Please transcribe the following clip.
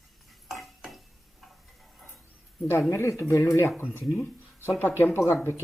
ಇದಾದಮೇಲೆ ಇದಕ್ಕೆ ಬೆಳ್ಳುಳ್ಳಿ ಹಾಕ್ಕೊತೀನಿ. ಸ್ವಲ್ಪ ಕೆಂಪಗಾಗಬೇಕು.